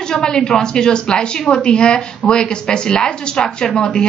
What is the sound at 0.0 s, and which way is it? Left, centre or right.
A woman's voice, centre.